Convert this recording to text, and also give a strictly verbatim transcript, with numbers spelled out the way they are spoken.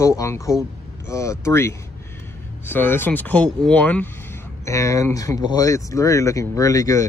On coat uh, three. So this one's coat one, and boy, it's really looking really good.